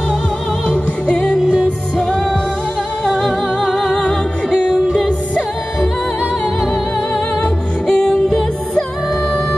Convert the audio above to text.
In the song, in the song, in the song.